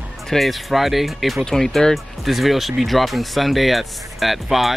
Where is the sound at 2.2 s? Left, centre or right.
Centre.